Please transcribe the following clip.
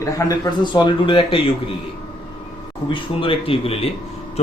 এটা 100% সলিড উডের একটা ইউকুলেলে, খুবই সুন্দর একটি ইউকুলেলে।